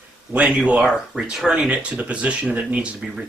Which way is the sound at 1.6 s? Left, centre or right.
Right.